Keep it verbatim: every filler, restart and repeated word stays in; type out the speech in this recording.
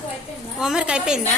Homework అయిపోయిందా?